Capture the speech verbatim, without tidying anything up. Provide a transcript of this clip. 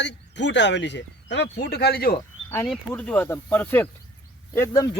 ફૂટ આવેલી છે. તમે ફૂટ ખાલી જુઓ, આની ફૂટ જુઓ તમે, પરફેક્ટ એકદમ.